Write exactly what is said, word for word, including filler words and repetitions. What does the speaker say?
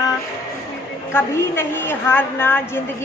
कभी नहीं हारना जिंदगी।